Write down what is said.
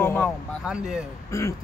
Ɔma wɔn, but han deɛ.